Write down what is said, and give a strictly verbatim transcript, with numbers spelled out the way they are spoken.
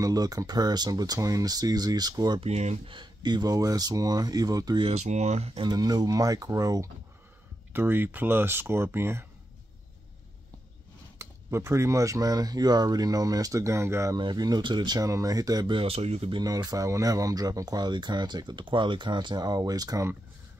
A little comparison between the C Z Scorpion Evo S one, Evo three S one, and the new Micro three Plus Scorpion. But pretty much, man, you already know, man, it's the Gun Guy, man. If you're new to the channel, man, hit that bell so you can be notified whenever I'm dropping quality content, 'cause the quality content always coming.